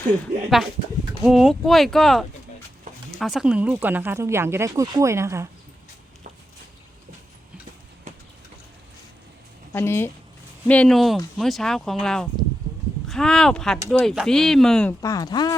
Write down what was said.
ไป หูกล้วยก็ เอาสักหนึ่งลูกก่อนนะคะ ทุกอย่างจะได้กล้วยๆนะคะ อันนี้ เมนูมื้อเช้าของเรา ข้าวผัดด้วยฝีมือป้าท่า